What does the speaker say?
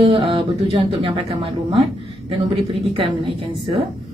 Bertujuan untuk menyampaikan maklumat dan memberi pendidikan mengenai kanser.